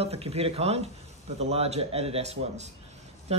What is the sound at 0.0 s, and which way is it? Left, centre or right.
Speech, right.